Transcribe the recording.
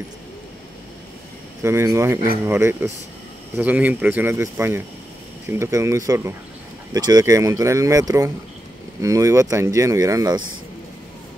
Esas son mis impresiones de España. Siento que es muy solo. De hecho, de que me monté en el metro no iba tan lleno y eran las